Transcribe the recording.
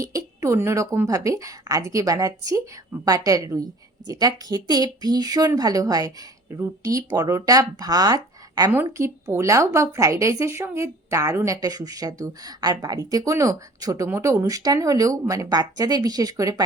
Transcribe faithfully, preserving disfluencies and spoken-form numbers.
একটু অন্যরকমভাবে আজকে বানাচ্ছি বাটার রুই, যেটা খেতে ভীষণ ভালো হয়। রুটি, পরোটা, ভাত, এমনকি পোলাও বা ফ্রাইড রাইসের সঙ্গে দারুণ একটা সুস্বাদু। আর বাড়িতে কোনো ছোটো মোটো অনুষ্ঠান হলেও, মানে বাচ্চাদের বিশেষ করে।